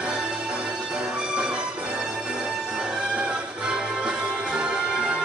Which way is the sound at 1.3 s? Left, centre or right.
Centre.